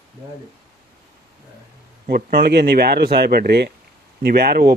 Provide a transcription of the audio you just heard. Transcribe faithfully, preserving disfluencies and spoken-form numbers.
ಒಟ್ಟಿನೊಳಗೆ ನೀವು ಯಾರು ಸಾಯಬೇಡ್ರಿ, ನೀವ್ಯಾರು.